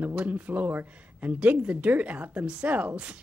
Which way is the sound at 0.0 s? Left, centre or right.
Right.